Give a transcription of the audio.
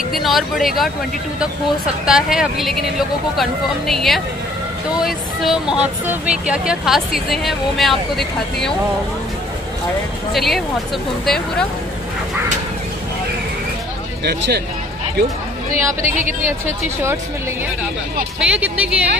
एक दिन और बढ़ेगा, 22 तक हो सकता है अभी, लेकिन इन लोगों को कंफर्म नहीं है। तो इस महोत्सव में क्या क्या खास चीज़ें हैं वो मैं आपको दिखाती हूँ। चलिए महोत्सव घूमते हैं पूरा। अच्छा क्यों? तो यहाँ पे देखिए कितनी अच्छी अच्छी शर्ट्स मिल रही हैं। भैया कितने की है?